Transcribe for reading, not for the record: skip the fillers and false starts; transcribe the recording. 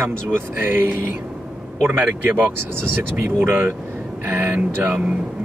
Comes with a automatic gearbox. It's a 6-speed auto, and